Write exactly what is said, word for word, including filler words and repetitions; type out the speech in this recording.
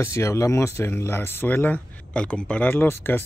Si hablamos en la suela, al compararlos casi